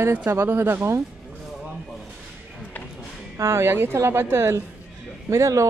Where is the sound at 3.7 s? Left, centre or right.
Right.